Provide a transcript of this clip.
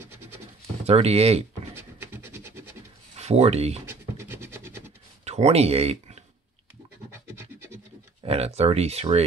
38, 40, 28, and a 33.